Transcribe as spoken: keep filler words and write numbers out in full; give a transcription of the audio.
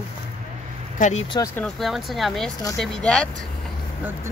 Caripso, és que no us podem ensenyar més, no té bidet, no.